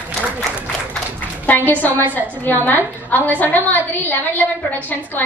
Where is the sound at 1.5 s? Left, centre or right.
Left.